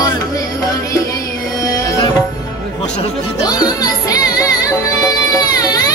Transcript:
Boşalıp gidelim.